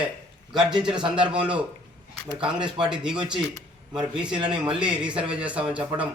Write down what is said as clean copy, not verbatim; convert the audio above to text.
గర్జించిన సందర్భంలో మరి కాంగ్రెస్ పార్టీ దిగొచ్చి మరి బీసీలని మళ్ళీ రీసర్వే చేస్తామని చెప్పడం.